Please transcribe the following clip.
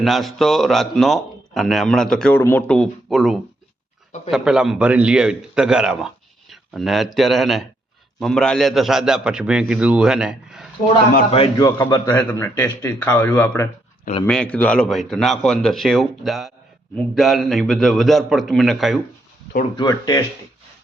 નાસ્તો રાતનો. અને હમણાં તો કેવડું મોટું ઓલું તપેલામાં ભરીને લઈ આવી તગારામાં. અને અત્યારે હે ને મમરા આલ્યા તો સાદા. પછી મેં કીધું હે ને તમારા ભાઈ જો ખબર તો હે તમને, ટેસ્ટી ખાવા જો આપણે. એટલે મેં કીધું હાલો ભાઈ, તો નાખો અંદર સેવ, દાળ, મૂગ દાળ ને એ બધું વધારે પડતું મેં નખાયું થોડુંક, જુઓ ટેસ્ટી.